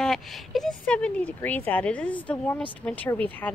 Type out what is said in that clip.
It is 70 degrees out. It is the warmest winter we've had.